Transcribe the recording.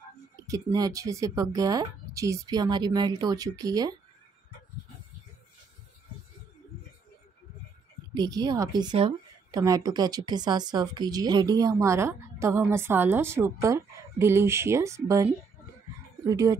कितने अच्छे से पक गया है, चीज़ भी हमारी मेल्ट हो चुकी है। देखिए आप इसे अब टमाटो केचप के साथ सर्व कीजिए। रेडी है हमारा तवा मसाला super delicious बन। वीडियो।